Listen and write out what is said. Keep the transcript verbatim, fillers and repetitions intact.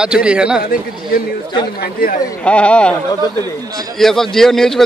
आ चुकी है ना। हाँ हाँ, ये सब जियो न्यूज पे।